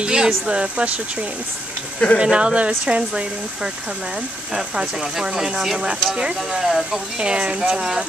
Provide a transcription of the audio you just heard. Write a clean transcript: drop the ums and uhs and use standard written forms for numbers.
Use the flush latrines. Ronaldo is translating for Caleb, project foreman on the left here, and